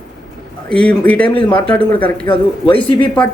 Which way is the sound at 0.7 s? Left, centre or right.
Centre.